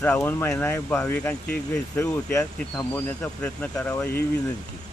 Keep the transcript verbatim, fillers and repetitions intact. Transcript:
श्रावण महिना आहे, भाविकांची गैरसोय होत्या, ती थांबवण्याचा प्रयत्न करावा ही विनंती.